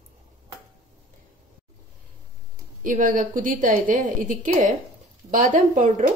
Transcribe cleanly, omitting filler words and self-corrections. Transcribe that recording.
ಇವಾಗ ಕುದೀತಾ ಇದೆ. ಇದಕ್ಕೆ ಬಾದಾಮ್ ಪೌಡ್ರು.